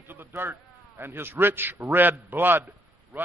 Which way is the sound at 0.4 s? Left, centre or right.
Right.